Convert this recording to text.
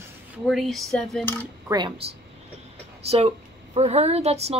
47 grams. So for her, that's not